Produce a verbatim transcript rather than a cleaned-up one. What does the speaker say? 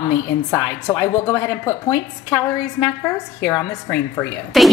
On the inside. So I will go ahead and put points, calories, macros here on the screen for you. Thank you.